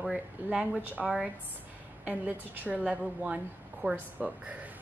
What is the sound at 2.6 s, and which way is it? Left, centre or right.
A woman's voice, centre.